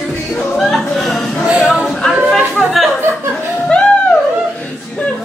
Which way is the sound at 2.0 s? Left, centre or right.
Centre.